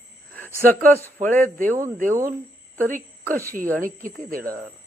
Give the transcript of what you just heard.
सकस फळे देऊन देऊन तरी कशी आणि किती देणार?